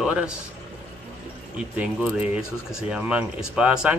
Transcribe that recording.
Horas. Y tengo de esos que se llaman espada.